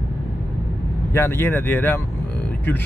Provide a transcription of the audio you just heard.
Yəni yenə deyirəm, Gülşən.